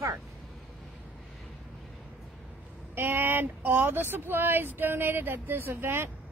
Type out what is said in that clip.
Park. And all the supplies donated at this event